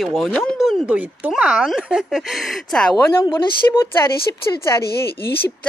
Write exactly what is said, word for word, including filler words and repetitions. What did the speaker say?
원형분도 있더만. 자, 원형분은 십오짜리, 십칠짜리, 이십짜리.